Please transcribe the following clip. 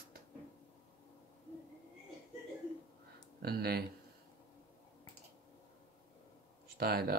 Indi şu taýda.